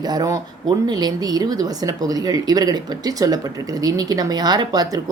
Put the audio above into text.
அதிகாரம் 1லேருந்து 20 வசன பகுதிகள் இவர்களை பற்றி சொல்லப்பட்டிருக்கிறது. இன்னைக்கு நம்ம யாரை பார்த்துருக்கோம்?